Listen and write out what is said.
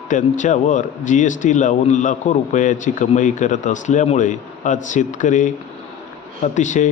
त्यांच्यावर GST लावून लाखो रुपयाची कमाई करत असल्यामुळे आज शेतकरी अतिशय.